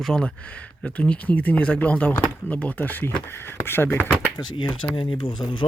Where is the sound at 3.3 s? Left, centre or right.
Left.